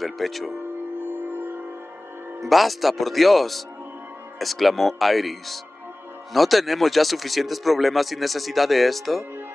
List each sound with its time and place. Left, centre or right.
0.0 s speech: centre
2.4 s speech: centre